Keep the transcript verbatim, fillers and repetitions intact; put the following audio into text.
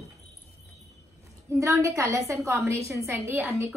ఇందులో ఉండే colours and combinations అండి అన్ని.